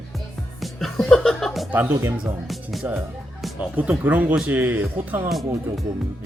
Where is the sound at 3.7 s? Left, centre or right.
Right.